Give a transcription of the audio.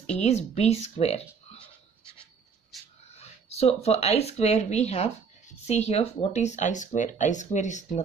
Is b square. So for I square we have, see here, what is I square? I square is